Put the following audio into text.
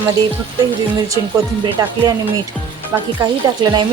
मध्ये फक्त हिरवी मिरची आणि कोथिंबीर टाकली आणि मीठ, बाकी काही टाकलं नाही.